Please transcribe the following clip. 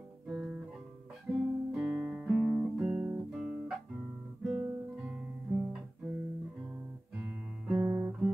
(no speech)